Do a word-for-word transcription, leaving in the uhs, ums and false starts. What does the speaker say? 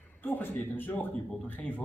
Toch is dit een zoogdierbot en geen